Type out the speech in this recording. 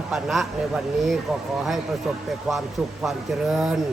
ปนะในวันนี้ก็ขอให้ประสบแต่ความสุขความเจริญ